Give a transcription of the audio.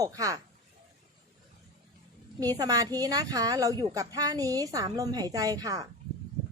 ค่ะ มีสมาธินะคะ เราอยู่กับท่านี้3ลมหายใจค่ะ